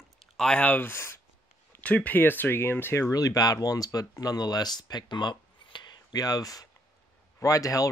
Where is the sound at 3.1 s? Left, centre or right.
Left.